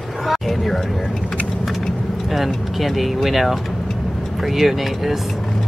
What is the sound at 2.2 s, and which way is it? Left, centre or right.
Speech, centre.